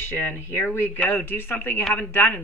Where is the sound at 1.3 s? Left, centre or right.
Left.